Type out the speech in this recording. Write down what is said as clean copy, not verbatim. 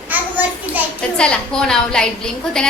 तर चला, हो ना, लाईट ब्लिंक होते ना.